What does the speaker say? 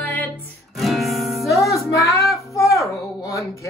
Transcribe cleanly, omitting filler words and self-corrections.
So's my 401k.